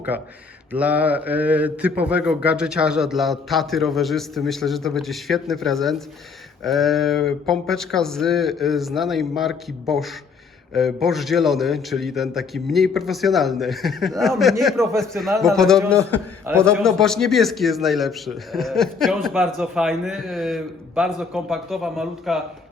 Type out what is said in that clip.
Dla typowego gadżeciarza, dla taty rowerzysty myślę, że to będzie świetny prezent. Pompeczka z znanej marki Bosch. Bosch zielony, czyli ten taki mniej profesjonalny. No, mniej profesjonalny, Bo ale podobno Bosch niebieski jest najlepszy. Wciąż bardzo fajny, bardzo kompaktowa, malutka.